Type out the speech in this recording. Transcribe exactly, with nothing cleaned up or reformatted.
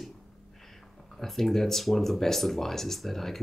I think that's one of the best advices that I can.